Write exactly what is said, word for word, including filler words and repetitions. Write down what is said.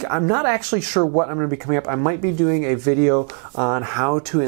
I'm not actually sure what I'm gonna be coming up. I might be doing a video on how to